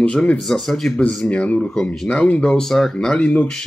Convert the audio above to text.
Możemy w zasadzie bez zmian uruchomić na Windowsach, na Linuxie.